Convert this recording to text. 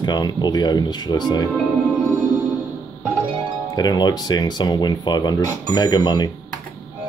Can't, or the owners, should I say. They don't like seeing someone win 500. Mega money.